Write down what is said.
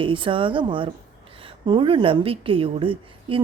லேசாக மாறும். முழு நம்பிக்கையோடு.